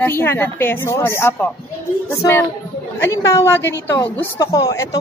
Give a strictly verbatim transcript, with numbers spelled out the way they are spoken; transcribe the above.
three hundred pesos? Usually, apo. So, alimbawa ganito, gusto ko, ito.